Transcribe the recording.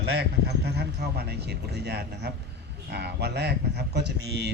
แรกนะครับ ถ้าท่านเข้ามาในเขตอุทยานนะครับ วันแรกนะครับก็จะมี